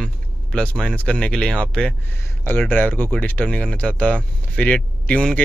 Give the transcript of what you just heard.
Plus minus करने के लिए यहाँ पे, अगर ड्राइवर को कोई डिस्टर्ब नहीं करना चाहता। फिर ये ट्यून के।